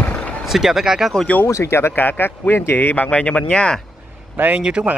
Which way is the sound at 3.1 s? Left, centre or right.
Left.